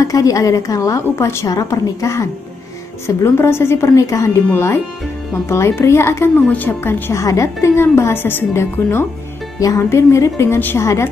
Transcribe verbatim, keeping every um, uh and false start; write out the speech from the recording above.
Maka diadakanlah upacara pernikahan. Sebelum prosesi pernikahan dimulai, mempelai pria akan mengucapkan syahadat dengan bahasa Sunda kuno yang hampir mirip dengan syahadat.